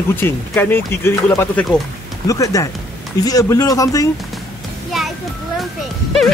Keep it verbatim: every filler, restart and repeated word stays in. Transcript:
Kucing. Ikan ni tiga ribu lapan ratus ekor. Look at that. Is it a balloon or something? Yeah, it's a balloon fish.